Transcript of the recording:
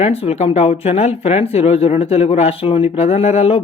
Friends, welcome to our channel. Friends, ఈరోజు రెండు తెలుగు రాష్ట్రాల్లోని ప్రధాన నగరాల్లో.